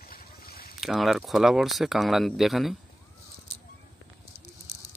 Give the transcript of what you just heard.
কাঁকড়ার খোলা পড়ছে, কাঁকড়া দেখা নেই।